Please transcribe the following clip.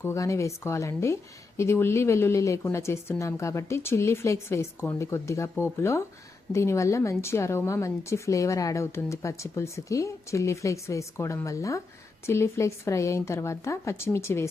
ఎక్కువగానే వేసుకోవాలండి. ఇది ఉల్లి వెల్లుల్లి లేకుండా చేస్తున్నాం కాబట్టి చిల్లీ ఫ్లేక్స్ వేసుకోండి కొద్దిగా పోపులో. దీనివల్ల మంచి అరోమా, మంచి ఫ్లేవర్ యాడ్ అవుతుంది పచ్చి పులుసుకి చిల్లీ ఫ్లేక్స్ వేసుకోవడం వల్ల. Chilli flakes fry అయిన తర్వాత పచ్చిమిర్చి.